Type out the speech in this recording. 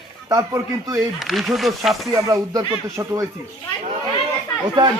তারপর কিন্তু এই বিষধর সাপটি আমরা উদ্ধার করতে সক্ষম হয়েছি। হোসেন।